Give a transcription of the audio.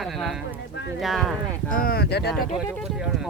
จ้า เออเดี๋ยวเดี๋ยวเดี๋ยวเดี๋ยว